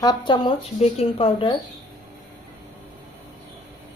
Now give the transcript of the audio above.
Half চামচ baking powder.